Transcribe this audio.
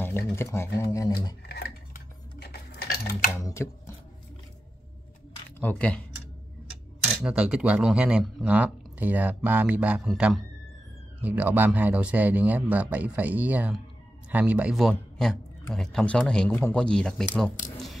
Để mình kích hoạt nó các anh em này. Chậm chút. Ok, nó tự kích hoạt luôn ha anh em. Đó thì là 33%, nhiệt độ 32 độ C, điện áp là 7,27V ha. Rồi, thông số nó hiện cũng không có gì đặc biệt luôn.